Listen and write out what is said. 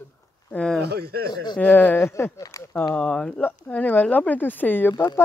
Yeah. Oh, yeah. Oh, anyway, lovely to see you. Bye-bye.